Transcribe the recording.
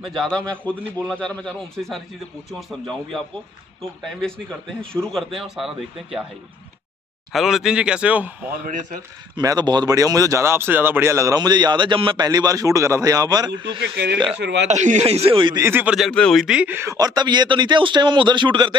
मैं खुद नहीं बोलना चाह रहा, मैं चाह रहा हूँ उनसे ही सारी चीज़ें पूछूं और समझाऊं भी आपको। तो टाइम वेस्ट नहीं करते हैं, शुरू करते हैं और सारा देखते हैं क्या है ये। हेलो नितिन जी, कैसे हो? बहुत बढ़िया सर। मैं तो बहुत बढ़िया हूँ, मुझे ज़्यादा आपसे ज़्यादा बढ़िया लग रहा हूँ। मुझे याद है जब मैं पहली बार शूट कर रहा था यहाँ पर, यूट्यूब के करियर की शुरुआत यहीं से हुई थी, इसी प्रोजेक्ट से हुई थी। और तब ये तो नहीं थे, उस टाइम हम उधर शूट करते।